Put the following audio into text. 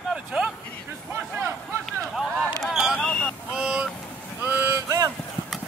Not a jump. Just push up, push up. 4, 3. Limb.